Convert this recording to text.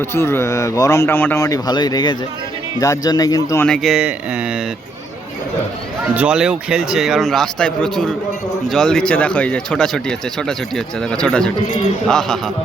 প্রচুর গরমটা মোটামুটি ভালোই রেখেছে, যার জন্যে কিন্তু অনেকে জলেও খেলছে, কারণ রাস্তায় প্রচুর জল দিচ্ছে। দেখো এই যে ছোটাছুটি হচ্ছে, ছোটাছুটি হচ্ছে, দেখো ছোটাছুটি, আহা হা।